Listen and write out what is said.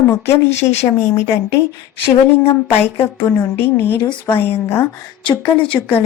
ముఖ్య విశేషం ఏమిటంటే శివలింగం పైకప్పు నుండి నీరు స్వయంగా చుక్కలు చుక్కలు.